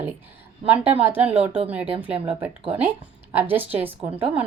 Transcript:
మంట మాత్రం లో టు మీడియం ఫ్లేమ్లో పెట్టుకొని అడ్జస్ట్ చేసుకుంటూ మనం.